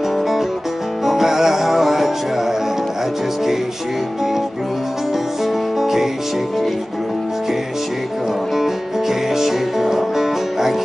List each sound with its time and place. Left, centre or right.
1.0 s music: centre
5.4 s music: centre
9.3 s music: centre